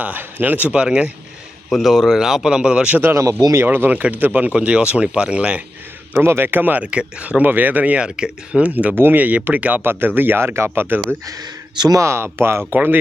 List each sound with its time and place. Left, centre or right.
0.0 s speech: right
1.7 s speech: centre
3.7 s speech: right
6.1 s speech: right
6.8 s speech: centre; by 11.0 s right
12.0 s speech: right
12.7 s speech: right